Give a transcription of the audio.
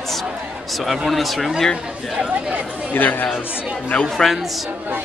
So everyone in this room here either has no friends or